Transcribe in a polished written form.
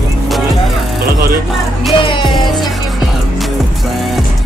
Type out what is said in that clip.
थोड़ा खा रहे हो? Yes, yum, yum, yum.